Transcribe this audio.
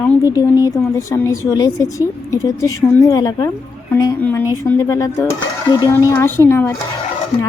Long video নিয়ে তোমাদের সামনে চলে এসেছি। এটা হচ্ছে সন্ধেবেলাকার, মানে সন্ধেবেলা তো ভিডিও নিয়ে আসি না, বাট।